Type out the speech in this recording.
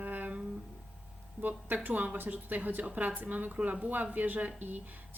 Bo tak czułam właśnie, że tutaj chodzi o pracę. Mamy króla buław, wieżę i